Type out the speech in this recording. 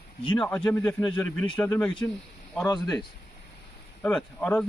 Yine acemi definecileri bilinçlendirmek için arazideyiz. Evet, arazide.